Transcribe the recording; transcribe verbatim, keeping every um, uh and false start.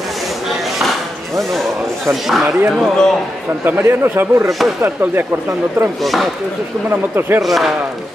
Bueno, Santa María no, Santa María no se aburre, puede estar todo el día cortando troncos, ¿no? Eso es como una motosierra.